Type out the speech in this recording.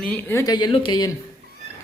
นี้เออใจเย็นลูกใจเย็น